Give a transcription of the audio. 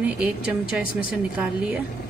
मैंने एक चमचा इसमें से निकाल लिया।